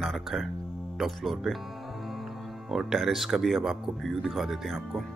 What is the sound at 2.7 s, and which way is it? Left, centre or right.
Speech, centre.